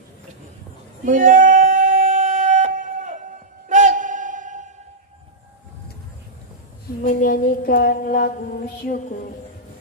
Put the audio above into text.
Menyanyikan lagu syukur.